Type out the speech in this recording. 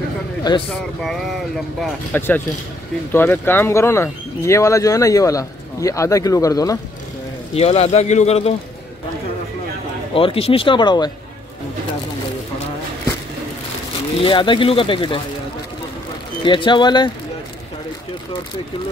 अच्छा लंबा। अच्छा, तो आप एक काम करो ना, ये वाला जो है ना, ये वाला, ये आधा किलो कर दो ना, ये वाला आधा किलो कर दो। और किशमिश कहाँ पड़ा हुआ है? ये आधा किलो का पैकेट है, ये अच्छा वाला है। 650 रुपये किलो।